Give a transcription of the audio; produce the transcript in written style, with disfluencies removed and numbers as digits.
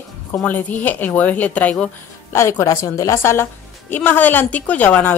Como les dije, el jueves le traigo la decoración de la sala y más adelantico ya van a ver.